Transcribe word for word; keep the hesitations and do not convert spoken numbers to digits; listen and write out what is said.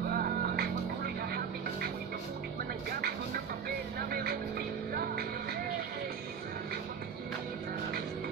Patuloy hahapit ang guhit, mapunit man ang gamit ko ng papel na merong tinta.